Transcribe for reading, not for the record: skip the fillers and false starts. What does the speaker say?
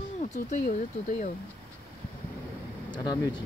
猪队友就猪队友。那他没有。